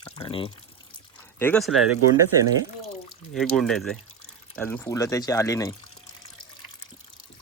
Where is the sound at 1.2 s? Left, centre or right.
Centre.